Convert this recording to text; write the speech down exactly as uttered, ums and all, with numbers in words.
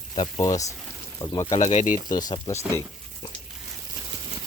Tapos, pag makalagay dito sa plastic,